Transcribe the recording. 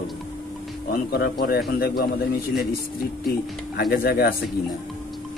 On করার পরে এখন দেখবো আমাদের মেশিনের স্পিরিটটি আগের জায়গায় আছে কিনা।